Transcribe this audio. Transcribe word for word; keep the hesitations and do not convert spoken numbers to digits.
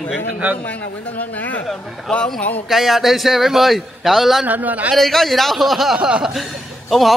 Nguyễn Thanh Hưng. Mang là Nguyễn Thanh Hưng nè. Qua ủng hộ một cây đê xê bảy mươi. Trời ơi, lên hình mà đại đi có gì đâu. Ủng hộ.